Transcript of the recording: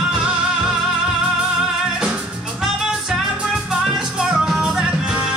A love and sacrifice for all that matters.